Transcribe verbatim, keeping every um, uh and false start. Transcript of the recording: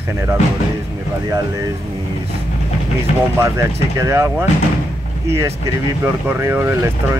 Generadores, mis radiales, mis, mis bombas de achique de agua, y escribí por correo electrónico.